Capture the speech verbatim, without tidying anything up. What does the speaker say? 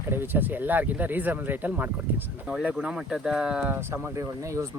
ಕಡೆ ವಿಚಾರಿಸಿ ಎಲ್ಲರಿಗಿಂತ ರೀಸನಬಲ್ ರೇಟಲ್ಲಿ ಮಾಡ್ಕೊಡ್ತೀನಿ ಸರ್. ಒಳ್ಳೆ ಗುಣಮಟ್ಟದ ಸಾಮಗ್ರಿಗಳನ್ನೇ ಯೂಸ್.